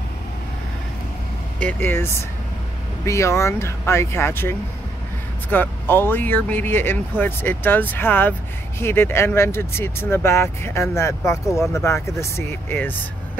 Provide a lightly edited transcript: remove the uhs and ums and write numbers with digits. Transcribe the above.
It is beyond eye-catching. It's got all of your media inputs. It does have heated and vented seats in the back, and that buckle on the back of the seat is